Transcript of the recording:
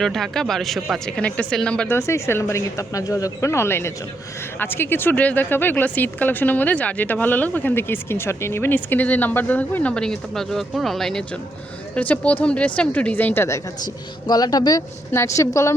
ঢাকা 1205। এখানে একটা cell number দেওয়া আছে, এই সেল নাম্বারে কিন্তু আপনার যোগাযোগ করুন অনলাইনের জন্য। আজকে কিছু ড্রেস দেখাবো, এগুলো ঈদ কালেকশনের মধ্যে, যার যেটা ভালো লাগবে এখান থেকে স্ক্রিনশট নিয়ে নেবেন। স্ক্রিনে যে নাম্বার দেওয়া থাকবে ওই নাম্বারে কিন্তু আপনার যোগাযোগ করুন অনলাইনের জন্য। এটা হচ্ছে প্রথম ড্রেসটা, আমি একটু ডিজাইনটা দেখাচ্ছি। গলাটা হবে নাইট শেপ গলার।